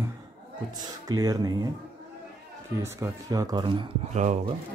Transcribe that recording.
कुछ क्लियर नहीं है कि इसका क्या कारण रहा होगा।